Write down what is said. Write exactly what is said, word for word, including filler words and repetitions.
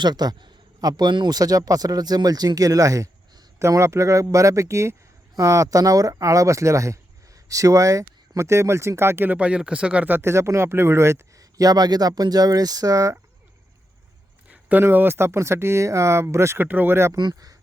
शकता, आपण ऊसाच्या पाचराचं मल्चिंग केलेलं आहे, त्यामुळे आपल्याकडे बऱ्यापैकी अ, तणावर आळा बसलेला आहे. शिवाय मग ते मल्चिंग का केलं पाहिजे, कसं करतात, त्याच्या पण आपले व्हिडिओ आहेत. या बागेत आपण ज्या वेळेस अ, तण व्यवस्थापनसाठी ब्रश कटर वगैरे आपण.